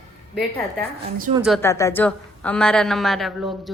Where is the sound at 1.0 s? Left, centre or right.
Right.